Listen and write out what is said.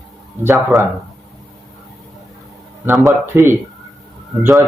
জাফরান। নাম্বার 3, জয়।